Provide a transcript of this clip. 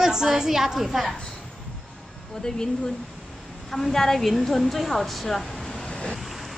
吃的是鸭腿饭，我的云吞，他们家的云吞最好吃了。